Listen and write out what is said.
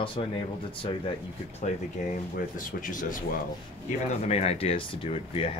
Also enabled it so that you could play the game with the switches as well, even though the main idea is to do it via